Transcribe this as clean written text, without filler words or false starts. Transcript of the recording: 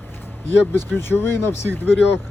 Є безключовий на всіх дверях.